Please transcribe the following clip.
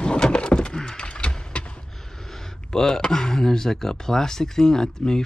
But there's like a plastic thing, maybe